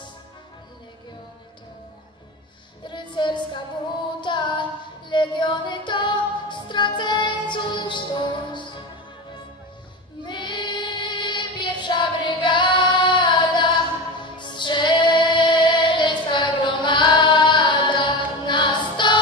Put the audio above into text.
Legiony to rycerska buta, Legiony to straceńców sztos. My, pierwsza brygada, strzelecka gromada, na